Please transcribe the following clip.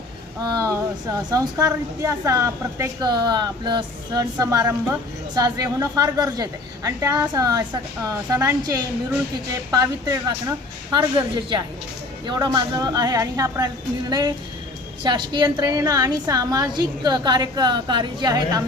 संस्काररित्या प्रत्येक आपलं सण समारंभ साजरे होणं फार गरजेचं आहे आणि त्या सणांचे मिरवणुकीचे पावित्र्य राखणं फार गरजेचे आहे, एवढं माझं आहे. आणि ह्या निर्णय शासकीय यंत्रणेनं आणि सामाजिक कार्य जे आहेत.